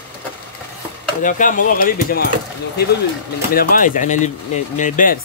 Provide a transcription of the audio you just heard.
هذا كان موضوع غريب يا جماعة، انه في بلبل من ال rice، يعني من ال birds.